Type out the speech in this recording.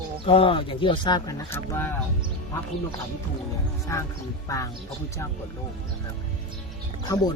ก็อย่างที่เราทราบกันนะครับว่าพระพุทธโลกาวิทูเนี่ยสร้างคือปางพระพุทธเจ้าเปิดโลกนะครับ ข้างบน